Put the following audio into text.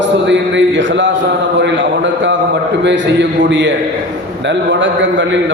ஸ்துதியின்றி இஹ்லாஸான முறையில் அவனுக்காக மட்டுமே செய்யக்கூடிய நல்வணக்கங்களில்.